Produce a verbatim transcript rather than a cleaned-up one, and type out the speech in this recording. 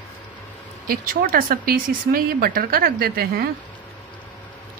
एक छोटा सा पीस इसमें ये बटर का रख देते हैं।